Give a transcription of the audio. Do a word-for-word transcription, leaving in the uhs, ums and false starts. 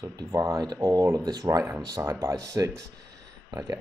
So divide all of this right hand side by six. I get